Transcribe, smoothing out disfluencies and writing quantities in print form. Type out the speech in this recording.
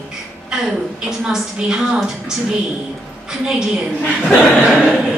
Oh, it must be hard to be Canadian.